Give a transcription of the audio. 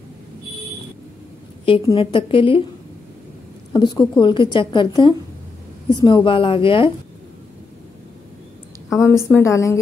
1 minute तक के लिए। अब इसको खोल के चेक करते हैं, इसमें उबाल आ गया है। अब हम इसमें डालेंगे।